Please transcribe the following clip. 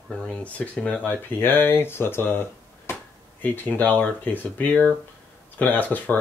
We're going to run 60-minute IPA, so that's a $18 case of beer. It's going to ask us for